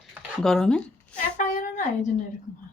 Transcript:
গরমে। এয়ার ফ্রায়ারে না, এই জন্য এরকম হয়।